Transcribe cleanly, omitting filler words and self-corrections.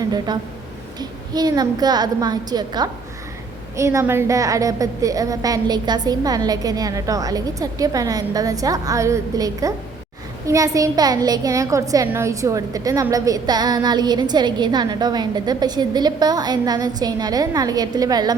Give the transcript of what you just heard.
ഉണ്ട് കേട്ടോ. ഇനി നമുക്ക് അത് മാറ്റി വെക്കാം. ഈ നമ്മളുടെ അടപ്പത്ത് പാനിലേക്ക്, ആ സെയിം പാനിലേക്ക് തന്നെയാണ് കേട്ടോ, അല്ലെങ്കിൽ ചട്ടിയോ പാനോ എന്താണെന്ന് വെച്ചാൽ ആ ഒരു ഇതിലേക്ക്. ഇനി ആ സെയിം പാനിലേക്ക് തന്നെ കുറച്ച് എണ്ണ ഒഴിച്ച് കൊടുത്തിട്ട് നമ്മൾ നാളികേരം ചിരകിയതാണ് കേട്ടോ വേണ്ടത്. പക്ഷേ ഇതിലിപ്പോൾ എന്താണെന്ന് വെച്ച് കഴിഞ്ഞാൽ നാളികേരത്തിൽ വെള്ളം